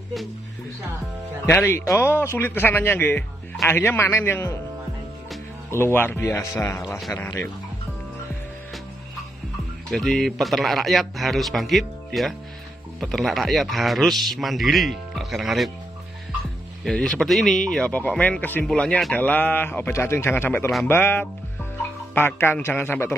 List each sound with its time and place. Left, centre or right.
1.5 s a man's voice: left
5.7 s speech: left
9.8 s a man's voice: centre
16.8 s a man's voice: centre
17.9 s a man's voice: left